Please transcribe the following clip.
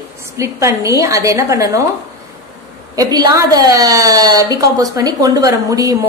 Split பண்ணி அதை என்ன பண்ணணும், எப்படிலாம் அதை டிகாம்போஸ் பண்ணி கொண்டு வர முடியுமோ.